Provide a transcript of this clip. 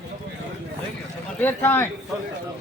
1360.